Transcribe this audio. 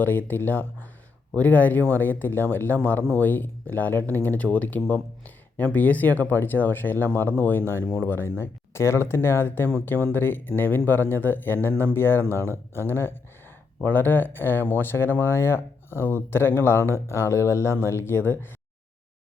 അറിയത്തില്ല, ഒരു കാര്യവും അറിയത്തില്ല, എല്ലാം മറന്നുപോയി. ലാലേട്ടൻ ഇങ്ങനെ ചോദിക്കുമ്പം ഞാൻ PSC ഒക്കെ പഠിച്ചതാണ്, പക്ഷേ എല്ലാം മറന്നുപോയി എന്നാണ് അനുമോൾ പറയുന്നത്. കേരളത്തിന്റെ ആദ്യത്തെ മുഖ്യമന്ത്രി നെവിൻ പറഞ്ഞത് NN Nambiar എന്നാണ്. അങ്ങനെ വളരെ മോശകരമായ ഉത്തരങ്ങളാണ് ആളുകളെല്ലാം നൽകിയത്.